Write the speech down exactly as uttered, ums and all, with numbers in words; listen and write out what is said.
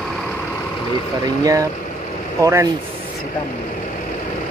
Liverynya orange hitam.